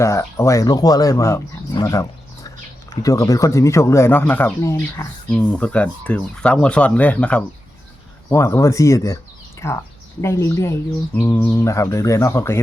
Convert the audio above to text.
ก็เอาไว้ลงครัวเลยมาครับ แม่นค่ะ นะครับ พี่โจก็เป็นคนที่มีโชคเรื่อยเนาะนะครับ แม่นค่ะ เพิ่นก็ถือสามงวดซ้อนเลยนะครับว่าก็เป็นซี่เด้ ค่ะ ได้เรื่อยๆอยู่ นะครับเรื่อยๆเนาะเพิ่นก็เฮ็ด